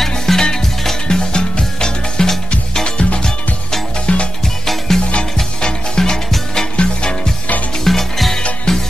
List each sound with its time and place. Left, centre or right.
0.3 s music: centre; by 4.3 s left
4.6 s music: centre
5.4 s music: centre
7.8 s music: centre